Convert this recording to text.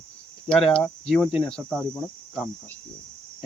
ત્યારે આ જીવંતીને સતાવરી પણ કામ કરતી હોય.